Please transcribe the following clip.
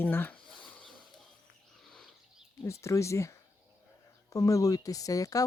Ось, друзі, помилуйтеся, яка